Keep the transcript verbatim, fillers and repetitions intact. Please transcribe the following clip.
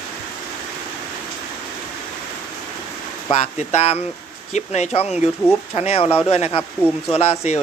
ฝากติดตามคลิปในช่อง YouTube Channel เราด้วยนะครับ ภูมิโซลาร์เซลล์